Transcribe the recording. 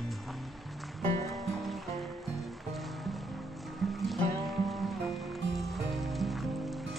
(no speech)